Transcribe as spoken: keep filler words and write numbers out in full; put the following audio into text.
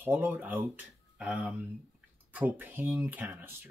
Hollowed out um, propane canisters.